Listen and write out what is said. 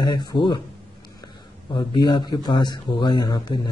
है 4 और बी आपके पास होगा यहाँ पे।